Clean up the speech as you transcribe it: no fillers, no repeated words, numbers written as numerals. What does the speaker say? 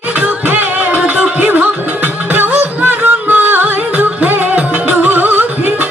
দুঃখের দুঃখী ভব কেউ কারো নয় দুঃখের দুঃখী।